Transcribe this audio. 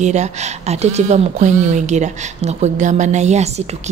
Ate kiva mu kwenywegera nga kwegamba naye asitukira.